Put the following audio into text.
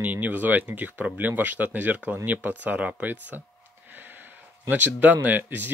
Не вызывает никаких проблем, ваше штатное зеркало не поцарапается. Значит, данное